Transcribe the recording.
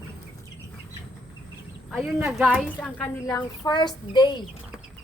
Ayun na guys, ang kanilang first day.